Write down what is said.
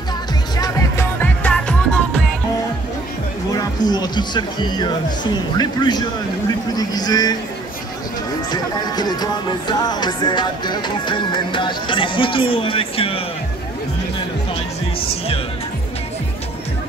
Voilà pour toutes celles qui sont les plus jeunes ou les plus déguisées. C'est elle qui nettoie mes armes, c'est à deux qu'on fait le ménage. Allez, photo avec Lionel Parisé ici.